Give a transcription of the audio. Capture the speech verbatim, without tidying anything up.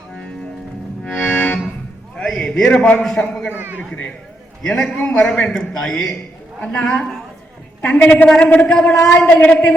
தாயே, வீரபாகு சண்முகன் வந்திருக்கிறேன். எனக்கும் வர வேண்டும் தாயே. அண்ணா, தங்களுக்கு வரம் கொடுக்காமலா இந்த இடத்தை?